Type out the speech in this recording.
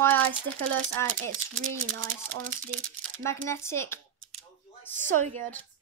Stickerless, and it's really nice, honestly. Magnetic, so good.